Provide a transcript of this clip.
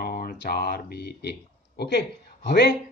3, 4, 2, 1. Okay, હવે.